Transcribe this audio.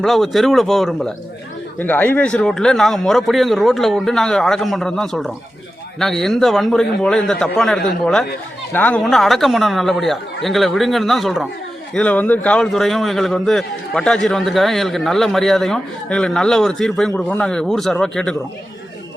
ஒரு தெருவில் போக விரும்பலை. எங்கள் ஹைவேஸ் ரோட்டில் நாங்கள் முறைப்படி எங்கள் ரோட்டில் கொண்டு நாங்கள் அடக்கம் பண்ணுறோம் தான் சொல்கிறோம். நாங்கள் எந்த வன்முறைக்கும் போகல, எந்த தப்பான இடத்துக்கும் போகல. நாங்கள் ஒன்றும் அடக்கம் பண்ணணும் நல்லபடியாக, எங்களை விடுங்கன்னு தான் சொல்கிறோம். இதில் வந்து காவல்துறையும் எங்களுக்கு வந்து வட்டாட்சியர் வந்திருக்காங்க. எங்களுக்கு நல்ல மரியாதையும் எங்களுக்கு நல்ல ஒரு தீர்ப்பையும் கொடுக்கணும்னு நாங்கள் ஊர் சார்பாக கேட்டுக்கிறோம்.